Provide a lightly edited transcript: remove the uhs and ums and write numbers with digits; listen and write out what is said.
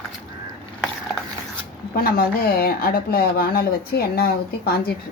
இப்போ நம்ம வந்து அடுப்பில் வாணல் வச்சு எண்ணெய் ஊற்றி காஞ்சிட்டு.